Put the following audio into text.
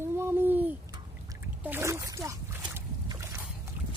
Mommy.